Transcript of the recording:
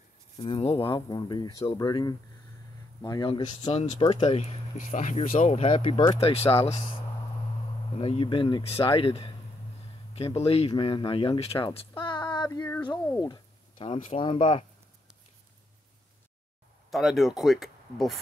And in a little while, we're going to be celebrating my youngest son's birthday. He's 5 years old. Happy birthday, Silas. I know you've been excited. Can't believe, man, my youngest child's 5 years old. Time's flying by. Thought I'd do a quick before.